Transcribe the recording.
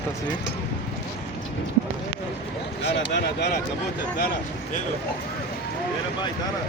আছে। দাঁড়া দাঁড়া দাঁড়া, কবুতর দাঁড়া, দাঁড়া ভাই দাঁড়া।